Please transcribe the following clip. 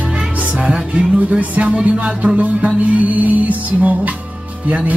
Sarà che noi due siamo di un altro lontanissimo pianeta.